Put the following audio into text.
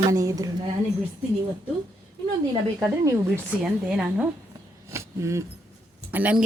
ಮನೆ ಎದುರು ನಾನೇ ಬಿಡಿಸ್ತೀನಿ ಇವತ್ತು. ಇನ್ನೊಂದು ದಿನ ಬೇಕಾದರೆ ನೀವು ಬಿಡಿಸಿ ಅಂದೆ ನಾನು. ನನಗೆ.